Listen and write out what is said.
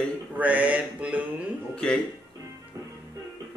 Red, blue. Okay.